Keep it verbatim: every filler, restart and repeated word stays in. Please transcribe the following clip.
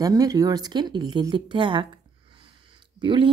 Your skin، الجلد بتاعك. بيقول.